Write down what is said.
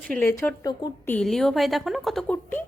ছিলে ছোট্ট কুট্টি। লিও ভাই দেখো না কত কুট্টি।